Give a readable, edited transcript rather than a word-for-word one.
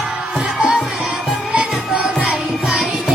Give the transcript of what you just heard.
नको मला बंगला, नको गाडी.